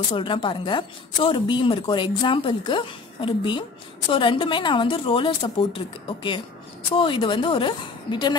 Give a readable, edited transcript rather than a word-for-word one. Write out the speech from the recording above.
சொல்கிறேன் பாருங்கள். ஸோ ஒரு பீம் இருக்குது, ஒரு எக்ஸாம்பிளுக்கு ஒரு பீம். ஸோ ரெண்டுமே நான் வந்து ரோலர் சப்போர்ட் இருக்குது. ஓகே, ஸோ இது வந்து ஒரு டிட்டர்மினேட்.